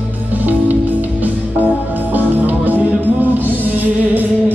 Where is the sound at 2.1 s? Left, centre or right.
Right.